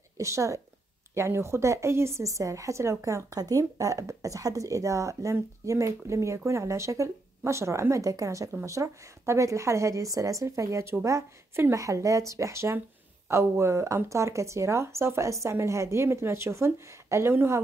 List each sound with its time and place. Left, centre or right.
0.2 s a woman's voice: right
11.7 s a woman's voice: right